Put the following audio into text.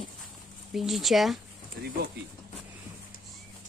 Widzicie? Riboki.